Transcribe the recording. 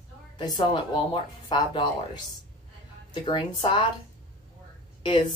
They sell them at Walmart for $5. The green side is